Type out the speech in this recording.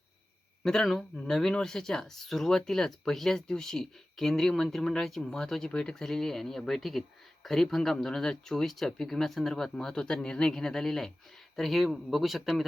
मित्रांनो, नवीन वर्षाच्या सुरुवातीलाच पहिल्याच दिवशी केंद्रीय मंत्रिमंडळाची महत्त्वाची बैठक झालेली आहे आणि या बैठकीत खरीप हंगाम 2024च्या पीक विम्यासंदर्भात महत्त्वाचा निर्णय घेण्यात आलेला आहे. तर हे बघू शकता मित्रांनो.